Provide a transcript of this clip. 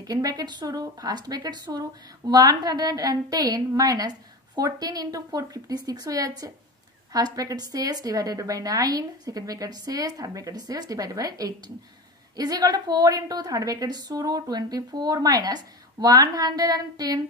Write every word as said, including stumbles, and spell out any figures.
Second bracket শুরু, first bracket শুরু, one hundred and ten minus fourteen into four fifty six হয়ে যাচ্ছে, first bracket শেষ, divided by nine, second bracket শেষ, third bracket শেষ, divided by eighteen is equal to four into third bracket শুরু twenty four minus one hundred and ten.